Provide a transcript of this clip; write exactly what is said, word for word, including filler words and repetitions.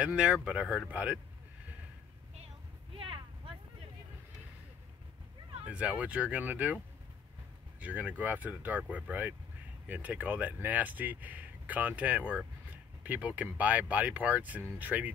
Been there, but I heard about it. Is that what you're gonna do? You're gonna go after the dark web, right? You're gonna take all that nasty content where people can buy body parts and trade.